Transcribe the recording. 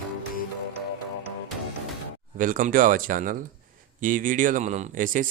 Welcome to our channel. ఈ వీడియోలో మనం ఎస్ఎస్సి.